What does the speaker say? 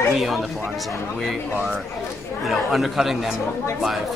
We own the farms, and we are, undercutting them by